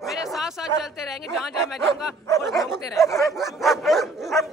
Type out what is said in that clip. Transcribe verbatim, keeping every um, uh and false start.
मेरे साथ साथ चलते रहेंगे जहाँ जहाँ मैं जाऊँगा और भौंकते रहेंगे।